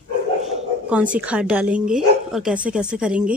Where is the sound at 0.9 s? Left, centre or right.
Centre.